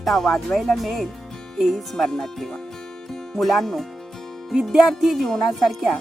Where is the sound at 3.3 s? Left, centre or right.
Centre.